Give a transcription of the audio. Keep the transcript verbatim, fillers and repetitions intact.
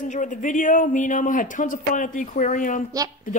Enjoyed the video. Me and Elmo had tons of fun at the aquarium. Yep. The